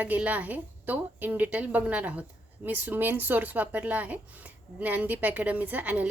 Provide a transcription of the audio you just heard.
गेला आहे तो इन डिटेल बघणार आहोत. मी मेन सोर्स वापरला आहे ज्ञानदीप अकॅडमीचा.